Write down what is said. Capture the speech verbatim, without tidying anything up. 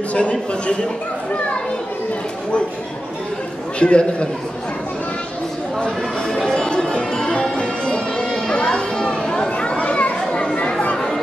Seni paçeli. Şimdi yani.